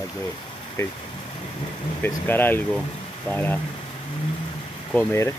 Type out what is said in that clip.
De pescar algo para comer.